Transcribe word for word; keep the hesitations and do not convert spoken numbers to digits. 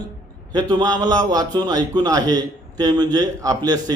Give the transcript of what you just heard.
हे तुम्हाला वाचून ऐकून आहे, ते म्हणजे आपले.